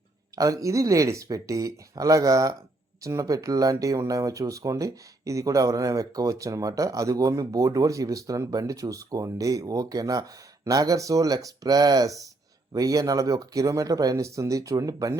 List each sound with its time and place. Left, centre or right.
0.3 s speech: right